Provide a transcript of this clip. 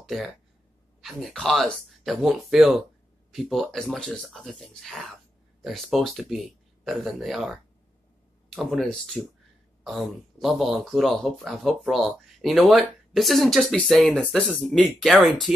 There, having a cause that won't fail people as much as other things have. They're supposed to be better than they are. How important it is to love all, include all, have hope for all. And you know what? This isn't just me saying this. This is me guaranteeing.